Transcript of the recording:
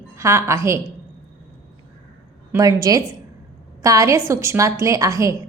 हा आहे. म्हणजेच कार्य सूक्ष्मातले आहे.